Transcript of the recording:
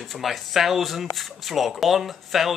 For my 1000th vlog, 1,000.